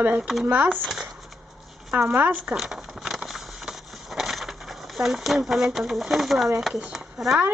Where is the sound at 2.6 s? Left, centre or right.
Centre.